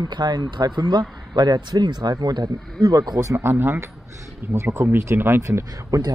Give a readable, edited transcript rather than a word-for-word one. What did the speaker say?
Kein 3,5er, weil der hat Zwillingsreifen und hat einen übergroßen Anhang. Ich muss mal gucken, wie ich den reinfinde. Und der